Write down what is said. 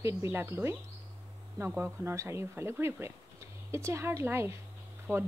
পেটবিলাক লৈ নগৰখনৰ চাৰিওফালে ঘূৰি ফুৰে। It's a hard life for.